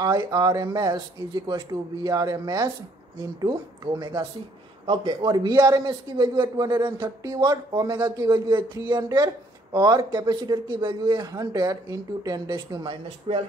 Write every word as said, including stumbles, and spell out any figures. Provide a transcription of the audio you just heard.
I R M S is equal to V R M S into omega C. Okay, और V R M S की value है two hundred and thirty watt, omega की value है three hundred और capacitor की value है hundred into ten raise to minus twelve.